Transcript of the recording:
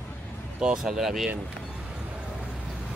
Todo saldrá bien.